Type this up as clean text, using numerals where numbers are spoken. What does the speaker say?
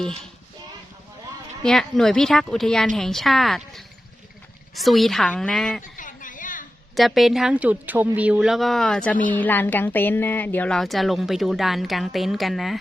เนี่ยหน่วยพิทักษ์อุทยานแห่งชาติ ซุยถังนะ จะเป็นทั้งจุดชมวิวแล้วก็จะมีลานกางเต็นท์นะ เดี๋ยวเราจะลงไปดูลานกางเต็นท์กันนะ